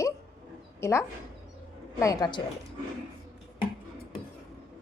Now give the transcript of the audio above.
ఇలా line draw చేయాలి.